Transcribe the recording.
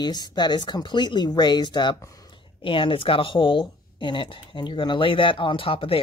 That is completely raised up, and it's got a hole in it, and you're going to lay that on top of there.